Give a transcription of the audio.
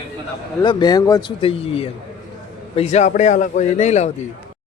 એટલે બેંક શું થઈ ગયું યાર, પૈસા આપણે આ કોઈ એ નહીં લાવતી.